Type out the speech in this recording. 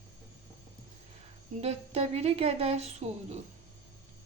1/4-i qədər sudur.